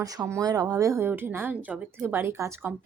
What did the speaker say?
সময়ের অভাবে হয়ে ওঠে না, যবে থেকে বাড়ির কাজ কমপ্লিট।